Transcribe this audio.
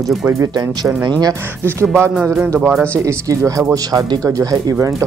मुझे कोई भी टेंशन नहीं है। जिसके बाद नाज़रीन दोबारा से इसकी जो है वो शादी का जो है इवेंट।